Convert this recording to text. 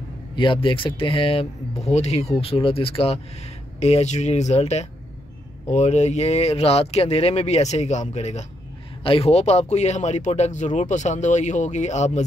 ये आप देख सकते हैं, बहुत ही खूबसूरत इसका AHD result है और ये रात के अंधेरे में भी ऐसे ही काम करेगा। I hope आपको ये हमारी प्रोडक्ट ज़रूर पसंद आई होगी। आप।